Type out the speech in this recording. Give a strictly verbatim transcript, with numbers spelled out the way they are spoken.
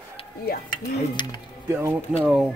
Yeah. I don't know.